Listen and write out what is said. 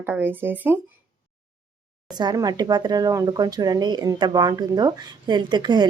వేసేసి ఒకసారి మట్టి పాత్రలో వండుకొని చూడండి ఎంత బాగుంటుందో. హెల్త్కి.